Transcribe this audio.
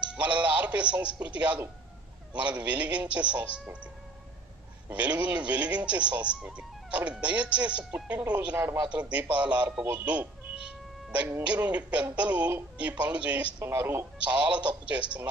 మనది ఆర్పే సంస్కృతి కాదు, మనది వెలిగించే సంస్కృతి, వెలుగుల్ని వెలిగించే సంస్కృతి. కాబట్టి దయచేసి పుట్టినరోజు నాడు మాత్రం దీపాలు ఆర్పవద్దు. దగ్గరుండి పెద్దలు ఈ పనులు చేయిస్తున్నారు, చాలా తప్పు చేస్తున్నారు.